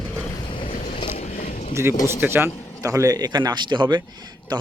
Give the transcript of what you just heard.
যদি বুঝতে চান তাহলে এখানে আসতে হবে।